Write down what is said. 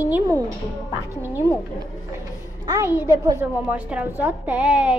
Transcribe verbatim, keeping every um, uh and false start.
Minimundo, no Parque Minimundo. Aí depois eu vou mostrar os hotéis.